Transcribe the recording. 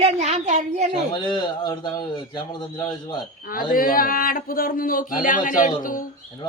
ഞാൻ തരികേണേ. ചമല് എന്തിനാ? അത് അടപ്പ് തുറന്ന് നോക്കിയില്ല, അങ്ങനെ എടുത്തു. എന്നോട്.